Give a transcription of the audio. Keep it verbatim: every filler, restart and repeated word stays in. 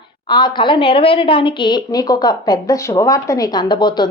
ఆ కల నెరవేరడానికి నీకు ఒక పెద్ద శుభవార్త నీకు అందబోతుంది.